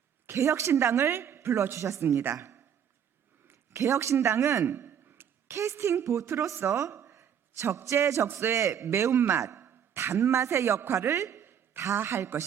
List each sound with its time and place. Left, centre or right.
0.3 s a woman's voice: right
3.4 s a sound: right
3.8 s a man's voice: right
5.5 s speech: right
6.7 s a sound: right
7.9 s a woman's voice: right